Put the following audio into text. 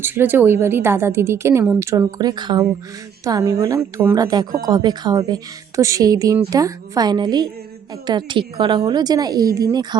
ছিল যে ওই বাড়ি দাদা দিদিকে নেমন্ত্রণ করে খাওয়াবো। তো আমি বললাম তোমরা দেখো কবে খাওয়াবে। তো সেই দিনটা ফাইনালি একটা ঠিক করা হলো যে না, এই দিনে খাওয়া।